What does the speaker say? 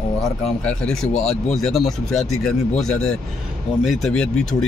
और हर काम खैर खैरियत से हुआ। आज बहुत ज़्यादा मसरूफियात थी, गर्मी बहुत ज़्यादा है और मेरी तबीयत भी थोड़ी।